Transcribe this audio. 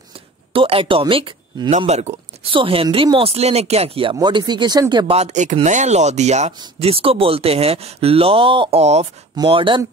तो atomic number को। सो Henry Mosley ने क्या किया, मॉडिफिकेशन के बाद एक नया लॉ दिया जिसको बोलते हैं law of modern.